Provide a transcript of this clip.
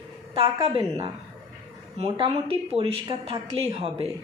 তাকাবেন না, মোটামুটি পরিষ্কার থাকলেই হবে।